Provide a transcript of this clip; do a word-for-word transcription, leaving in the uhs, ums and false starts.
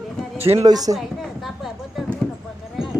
छीन लो इससे।